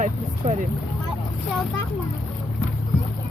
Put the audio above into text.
Прискорюємо. Ще отак можна.